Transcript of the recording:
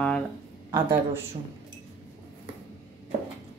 আর আদা রসুন।